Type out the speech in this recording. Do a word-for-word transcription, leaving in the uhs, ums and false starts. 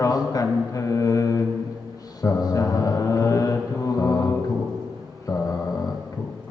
ร้อมกันเทิน สา สา ธุ ธุ สาธุ สาธุ